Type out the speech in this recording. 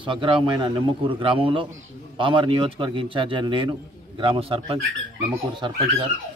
స్వగ్రామమైన నిమ్మకూరు గ్రామంలో పామర్ నియోజకవర్గ ఇన్ఛార్జ్ అని నేను, గ్రామ సర్పంచ్, నిమ్మకూరు సర్పంచ్ గారు.